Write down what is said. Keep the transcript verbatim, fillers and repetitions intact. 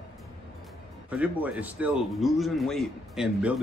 Cause your boy is still losing weight and building.